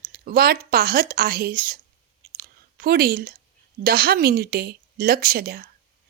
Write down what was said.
वाट पाहत आहेस? पुढील 10 मिनिटे लक्ष द्या.